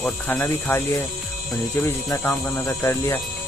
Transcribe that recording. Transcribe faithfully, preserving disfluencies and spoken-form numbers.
और खाना भी खा लिया और नीचे भी जितना काम करना था कर लिया।